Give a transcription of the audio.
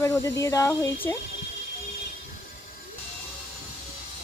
রোদে দিয়ে দেওয়া হয়েছে।